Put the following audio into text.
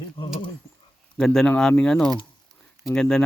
Ganda ng aming ano. Ang ganda.